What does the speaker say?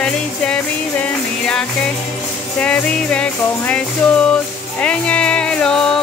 Feliz se vive, mira que se vive con Jesús en el hogar.